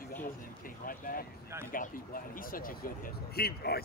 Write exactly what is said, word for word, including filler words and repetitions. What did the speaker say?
Guys, and then came right back and got people out. He's such a good hitter. He, oh,